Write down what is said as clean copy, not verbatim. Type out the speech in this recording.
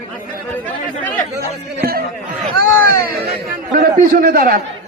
আপনারা পিছনে দাঁড়ান।